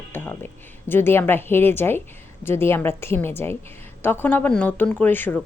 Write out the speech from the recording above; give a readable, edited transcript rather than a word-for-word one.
হবে। যদি আমরা হেরে যাই, যদি আমরা থেমে যাই, তখন আবার নতুন করে শুরু।